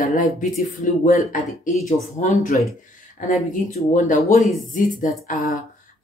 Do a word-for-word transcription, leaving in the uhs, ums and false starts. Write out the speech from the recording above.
Life beautifully well at the age of one hundred. And I begin to wonder, what is it that our